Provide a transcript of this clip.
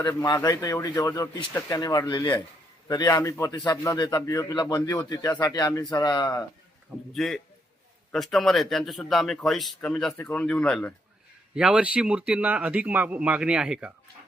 महागाई तर एवढी जवळजवळ 30 टक्क्याने वाढलेली आहे, तरी आम्ही प्रतिसाद न देता बीओपीला बंदी होती, त्यासाठी आम्ही जे कस्टमर आहे त्यांचे सुद्धा आम्ही ख्वाहिश कमी जास्त करून देऊन राहिलो. यावर्षी मूर्तींना अधिक मागणी आहे का?